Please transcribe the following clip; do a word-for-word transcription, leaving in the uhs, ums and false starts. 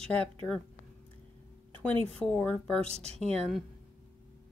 Chapter twenty-four, verse ten.